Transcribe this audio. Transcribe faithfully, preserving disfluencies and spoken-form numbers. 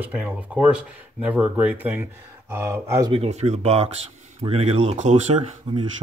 Panel, of course, never a great thing. Uh, as we go through the box, we're gonna get a little closer. Let me just show.